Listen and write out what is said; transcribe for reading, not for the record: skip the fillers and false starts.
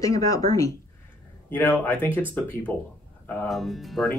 Thing about Boerne? You know, I think it's the people. Boerne